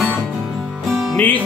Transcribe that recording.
Neath